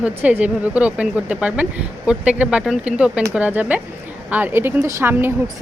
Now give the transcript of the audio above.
হচ্ছে যেভাবে করে ওপেন করতে পারবেন, প্রত্যেকটা বাটন কিন্তু ওপেন করা যাবে। আর এটা কিন্তু সামনে হুক।